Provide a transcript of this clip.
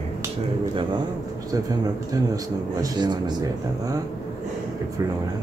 그래서 여기다가 posterior femoral cutaneous nerve가 주행하는 데에다가 이렇게 블럭을.